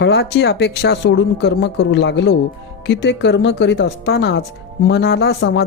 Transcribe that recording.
फळाची अपेक्षा सोडून कर्म करू लागलो की ते कर्म करीत असतानाच मनाला समाधान.